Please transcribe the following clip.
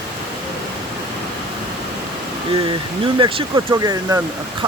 이 뉴멕시코 쪽에 있는